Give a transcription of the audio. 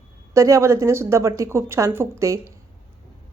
तर या पद्धतीने सुद्धा बट्टी खूप छान फुगते.